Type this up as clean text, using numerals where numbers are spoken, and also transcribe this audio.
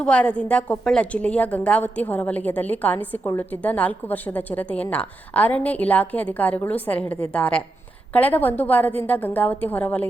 ವಾರದಿಂದ ಕೊಪ್ಪಳ ಜಿಲ್ಲೆಯ ಗಂಗಾವತಿ ಹೊರವಲಯದಲ್ಲಿ ಕಾಣಿಸಿಕೊಳ್ಳುತ್ತಿದ್ದ 4 ವರ್ಷದ ಚಿರತೆಯನ್ನ ಅರಣ್ಯ ಇಲಾಖೆ ಅಧಿಕಾರಿಗಳು ಸೆರೆಹಿಡಿದಿದ್ದಾರೆ. ಕಳೆದ ಒಂದು ವಾರದಿಂದ ಗಂಗಾವತಿ ಹೊರವಲಯ.